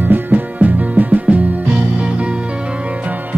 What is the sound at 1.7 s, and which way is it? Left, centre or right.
Music, right.